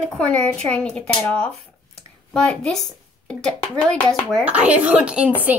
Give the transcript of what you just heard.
The corner trying to get that off. But this really does work. I look insane.